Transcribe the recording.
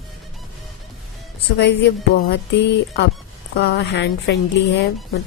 So guys, ये बहुत ही आपका हैंड फ्रेंडली है।